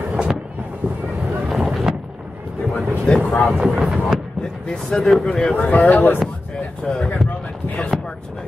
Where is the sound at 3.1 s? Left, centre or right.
Centre.